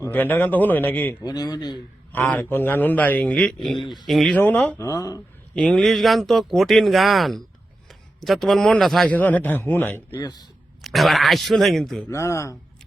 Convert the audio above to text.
ব্যান্ডের গান তো শুনোই নাকি? শুনি শুনি। আর কোন গান শুনবা? ইংলিশ? ইংলিশ। ইংলিশ শুনো? হ্যাঁ। ইংলিশ গান তো কঠিন গান। যা তোমার মনটা চাইছে তখন এটা শুনাই। ঠিক আছে। আবার আসছো না কিন্তু। না না।